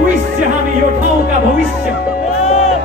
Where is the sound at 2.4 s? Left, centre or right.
Left.